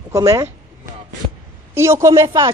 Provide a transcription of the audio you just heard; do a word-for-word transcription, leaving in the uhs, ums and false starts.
Com'è? Io come faccio?